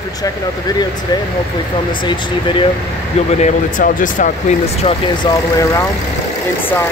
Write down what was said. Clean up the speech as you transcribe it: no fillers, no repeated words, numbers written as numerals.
For checking out the video today, and hopefully from this HD video, you'll be able to tell just how clean this truck is all the way around, inside.